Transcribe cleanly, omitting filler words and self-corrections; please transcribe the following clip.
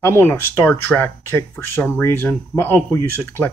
I'm on a Star Trek kick for some reason. My uncle used to collect